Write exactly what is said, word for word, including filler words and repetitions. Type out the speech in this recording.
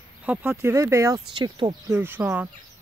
Papatya ve beyaz çiçek topluyor şu an.